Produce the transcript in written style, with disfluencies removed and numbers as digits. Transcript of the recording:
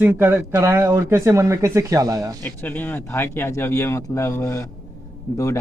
कर, कराएं और कैसे मन में कैसे ख्याल आया? एक्चुअली में था क्या, जब ये मतलब 2-2.5।